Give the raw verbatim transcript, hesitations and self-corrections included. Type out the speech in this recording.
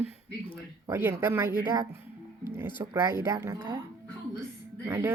Vi går For jenta meg i dag. Jeg er så glad i dagนะคะ Kalles det มาเด้อ.